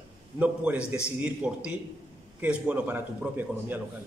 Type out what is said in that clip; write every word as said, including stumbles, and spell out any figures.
No puedes decidir por ti qué es bueno para tu propia economía local.